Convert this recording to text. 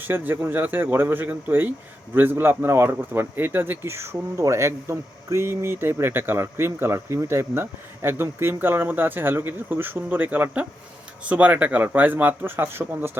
যে কোনো জায়গা থেকে ঘরে বসে কিন্তু এই ড্রেসগুলো আপনারা অর্ডার করতে পারেন। এটা যে কি সুন্দর, একদম ক্রিমি টাইপের একটা colour, cream colour, creamy type না, একদম ক্রিম কালারের মধ্যে আছে হ্যালো কিটির। খুবই সুন্দর এই কালারটা, সুপার একটা কালার। প্রাইস মাত্র 750 টাকা।